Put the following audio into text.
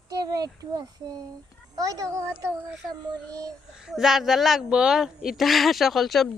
Tomato আছে। ওই দেখো কত কাঁচা মরিচ। যার যার লাগবো, ইটা সকল সব।